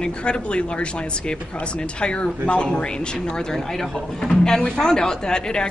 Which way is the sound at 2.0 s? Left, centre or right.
Centre.